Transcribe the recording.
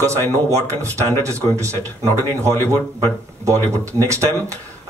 Because I know what kind of standards it's going to set, not only in Hollywood but Bollywood. Next time,